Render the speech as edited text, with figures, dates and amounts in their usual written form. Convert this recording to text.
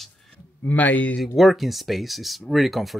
My working space is really comfortable.